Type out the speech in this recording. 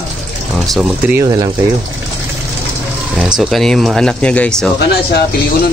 Oh, so magtrio na lang kayo. Ayan, so kani yung mga anak niya, guys. Oh. Kana siya piliunon.